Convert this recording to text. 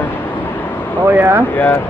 Oh yeah? Yeah.